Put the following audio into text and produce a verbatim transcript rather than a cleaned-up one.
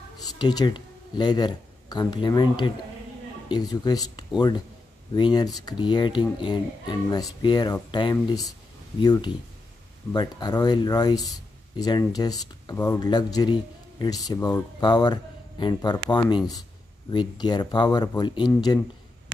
Stitched leather complemented exquisite wood veneers, creating an atmosphere of timeless beauty. But a Rolls Royce isn't just about luxury, it's about power and performance. With their powerful engine.